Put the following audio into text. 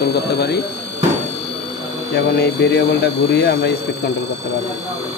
করতে পারি। এখন এই ভেরিয়েবলটা ঘুরিয়ে আমরা স্পিড কন্ট্রোল করতে পারবো।